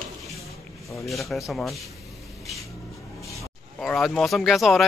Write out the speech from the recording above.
और ये रखा है सामान। और आज मौसम कैसा हो रहा है?